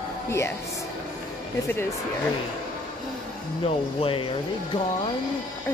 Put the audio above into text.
Yes, if it is here. Wait. No way. Are they gone?